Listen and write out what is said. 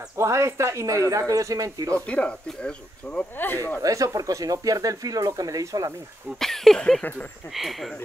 Coja esta y me dirá que yo soy mentiroso. No, tira, tira, eso. Solo tira. Eso, porque si no pierde el filo lo que me le hizo a la mía.